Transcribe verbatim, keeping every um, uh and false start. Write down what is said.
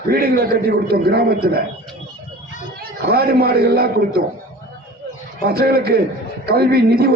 வீடுகளை கட்டி கொடுத்தோம். கிராமத்துல ஆடு மாடுகள்லாம் கொடுத்தோம். பசங்களுக்கு கல்வி நிதி.